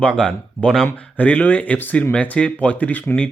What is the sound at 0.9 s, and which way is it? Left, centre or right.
Speech, left.